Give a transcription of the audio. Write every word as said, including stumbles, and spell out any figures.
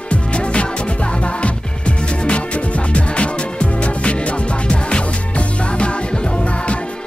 Hands high when we fly by. System up to the top down. Got the city on lockdown. Drive by in the low ride.